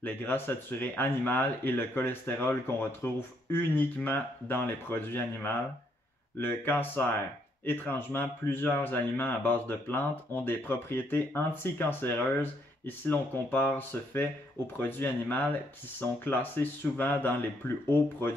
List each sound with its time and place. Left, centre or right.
0.0 s speech: left